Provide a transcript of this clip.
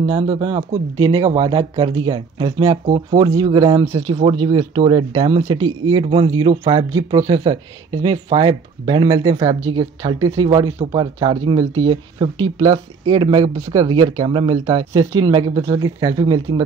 रुपये में आपको देने का वादा कर दिया है। इसमें आपको 4 GB RAM, 64 GB storage, Dimensity 810 5G processor, इसमें 5 बैंड मिलते हैं 5G के, 33 वाट की सुपर चार्जिंग मिलती है, 50 + 8 मेगापिक्सल का रियर कैमरा मिलता है, 16 मेगापिक्सल की सेल्फी मिलती है।